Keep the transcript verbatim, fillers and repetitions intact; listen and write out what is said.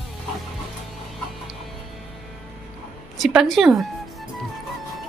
चिपक जो।